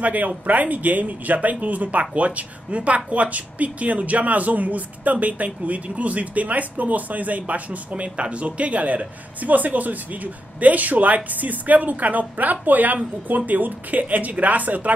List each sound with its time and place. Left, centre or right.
0.0 s speech: right